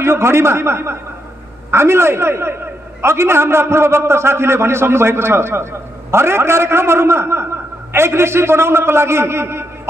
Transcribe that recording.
यो घडीमा हामीलाई अघि नै हाम्रा पूर्ववक्ता साथीले भनिसक्नु भएको छ, हरेक कार्यक्रमहरूमा एग्रेसिभ बनाउनको लागि।